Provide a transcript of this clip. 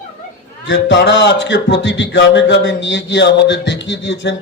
যে তারা আজকে প্রতিটি গ্রামে গ্রামে নিয়ে গিয়ে আমাদের দেখিয়ে দিয়েছেন।